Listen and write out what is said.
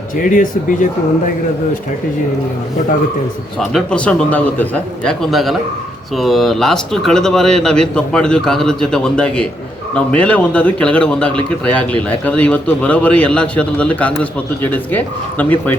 JDS BJP ಒಂದಾಗಿರೋದು strategy workout ಆಗುತ್ತೆ ಅನ್ಸುತ್ತೆ? So 100% ಒಂದಾಗುತ್ತೆ sir. ಯಾಕೆ ಒಂದಾಗಲ್ಲ? ಸೊ ಲಾಸ್ಟ್ ಕಳೆದ ಬಾರಿ ನಾವೇನು ತಪ್ಪು ಮಾಡಿದ್ವಿ, ಕಾಂಗ್ರೆಸ್ ಜೊತೆ ಒಂದಾಗಿ ನಾವು ಮೇಲೆ ಒಂದಾದ್ವಿ, ಕೆಳಗಡೆ ಒಂದಾಗಲಿಕ್ಕೆ ಟ್ರೈ ಆಗಲಿಲ್ಲ. ಯಾಕಂದರೆ ಇವತ್ತು ಬರೋಬ್ಬರಿ ಎಲ್ಲ ಕ್ಷೇತ್ರದಲ್ಲಿ ಕಾಂಗ್ರೆಸ್ ಮತ್ತು ಜೆಡಿಎಸ್ಗೆ ನಮಗೆ ಫೈಟ್.